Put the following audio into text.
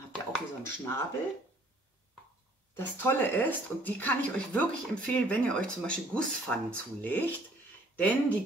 Habt ihr auch hier so einen Schnabel. Das Tolle ist, und die kann ich euch wirklich empfehlen, wenn ihr euch zum Beispiel Gusspfannen zulegt, denn die